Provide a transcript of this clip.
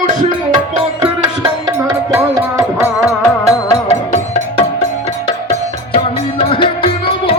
সীম পথের সন্ধান পাওয়া ভার। জানি না হে।